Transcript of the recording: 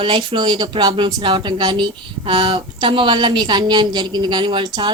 లైఫ్లో ఏదో ప్రాబ్లమ్స్ రావటం కానీ, తమ వల్ల మీకు అన్యాయం జరిగింది కానీ వాళ్ళు చాలా.